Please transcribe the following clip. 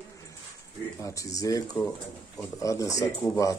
Znači, Zeko od Arnesa Kubat.